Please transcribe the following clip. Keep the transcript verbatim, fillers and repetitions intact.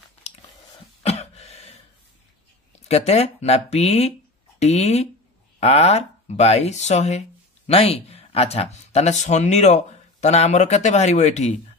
କେତେ ନା P T R Bai ଶହେ ନାଇଁ। ଆଚ୍ଛା, ତାହେଲେ ଶନିର ତାହେଲେ ଆମର କେତେ ବାହାରିବ ଏଠି?